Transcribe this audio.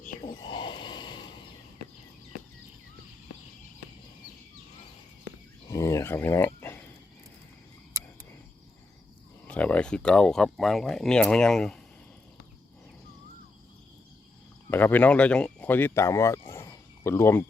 นี่ครับพี่น้อง ใส่ไว้คือเก่าครับวางไว้เนื้อเขายังอยู่ ไปครับพี่น้องเราจะคอยติดตามว่า ผลรวม